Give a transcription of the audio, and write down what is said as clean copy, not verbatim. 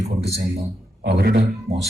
കൊണ്ടുചെന്ന് അവരുടെ മോശം.